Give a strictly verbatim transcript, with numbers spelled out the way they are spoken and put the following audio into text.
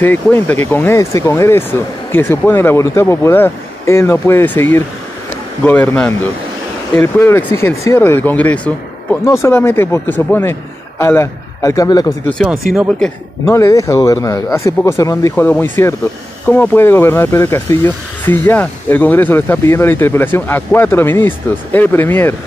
Se dé cuenta que con ese Congreso que se opone a la voluntad popular, él no puede seguir gobernando. El pueblo exige el cierre del Congreso, no solamente porque se opone a la, al cambio de la Constitución, sino porque no le deja gobernar. Hace poco Cerrón dijo algo muy cierto. ¿Cómo puede gobernar Pedro Castillo si ya el Congreso le está pidiendo la interpelación a cuatro ministros, el Premier,